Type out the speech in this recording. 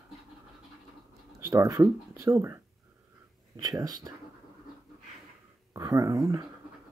Starfruit, silver. Chest. Crown.